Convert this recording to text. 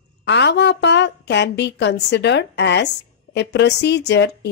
Avapa can be considered as a procedure